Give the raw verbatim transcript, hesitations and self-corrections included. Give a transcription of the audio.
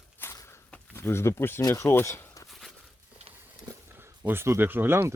Тобто, допустим, якщо ось ось тут, якщо глянути,